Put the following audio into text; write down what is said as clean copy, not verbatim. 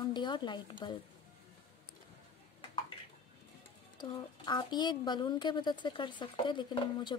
Your light bulb. तो आप ये एक बलून के मदद से कर सकते हैं, लेकिन मुझे।